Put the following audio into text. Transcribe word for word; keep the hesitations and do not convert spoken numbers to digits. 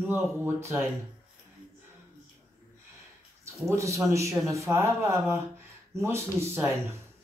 Nur rot sein. Rot ist zwar eine schöne Farbe, aber muss nicht sein.